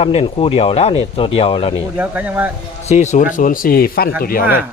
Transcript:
เน้นคู่เดียวแล้วนี่ตัวเดียวแล้วนี่ ผู้เดียวกันยังว่า 4004 ฟันตัวเดียวเลย